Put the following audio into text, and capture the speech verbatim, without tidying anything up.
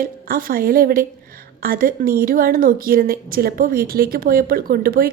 ആ ഫയൽ എവിടെ? അത് നീരുവാണ് നോക്കിയിരുന്നത്. ചിലപ്പോൾ വീട്ടിലേക്ക് പോയപ്പോൾ കൊണ്ടുപോയി.